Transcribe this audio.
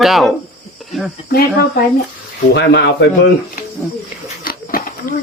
9 แม่เข้าไปแม่ ปู่ให้มาเอาไปเบิ้ง